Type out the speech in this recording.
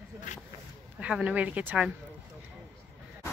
We're having a really good time.